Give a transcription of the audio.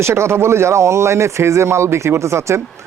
সেটা কথা বলে, যারা অনলাইনে ফেজে মাল বিক্রি করতে চাচ্ছেন,